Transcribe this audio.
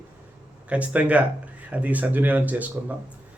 ఖచ్చితంగా అది సద్వినియోగం చేసుకుందాం.